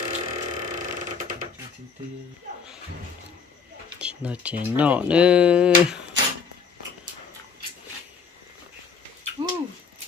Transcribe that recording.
Nó chế nọ nữa.